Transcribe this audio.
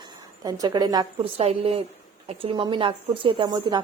त्यांच्याकडे नागपूर स्टाईलने, actually mummy नागपूरची आहे, त्यामुळे ती.